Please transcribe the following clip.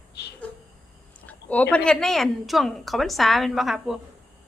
โอ้เพิ่นเฮ็ดในอันช่วงเข้าพรรษาแม่นบ่คะปู่